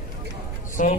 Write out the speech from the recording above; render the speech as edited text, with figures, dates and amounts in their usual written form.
Sal.